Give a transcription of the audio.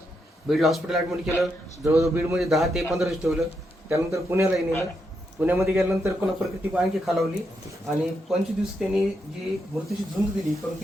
बीडला hospital admit केलं, जवळजवळ बीडमध्ये 10 ते 15 दिवस ठेवलं. त्यानंतर पुण्यालाही नेलं. पुण्यामध्ये गेल्यानंतर पुन्हा प्रकृती आणखी खालावली आणि 25 दिवस त्यांनी जी मृत्यूशी झुंज दिली, परंतु.